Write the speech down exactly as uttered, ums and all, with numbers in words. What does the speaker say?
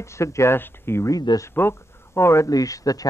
Suggest he read this book, or at least the chapter.